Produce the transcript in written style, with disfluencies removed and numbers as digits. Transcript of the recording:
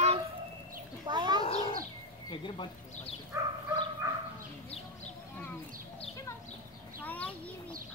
Why are you? Here, get a bunch of it like this. Why are you?